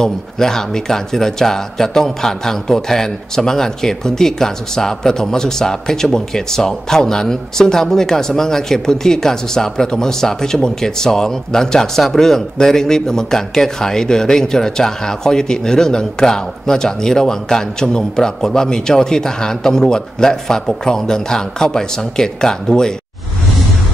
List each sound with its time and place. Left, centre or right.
0.0 s speech: centre